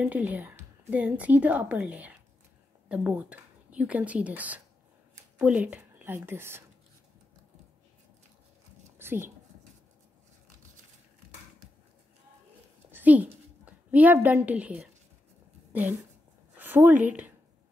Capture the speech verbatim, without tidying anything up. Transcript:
Until here. Then see the upper layer, the both. You can see this. Pull it like this. See. See, we have done till here. Then fold it.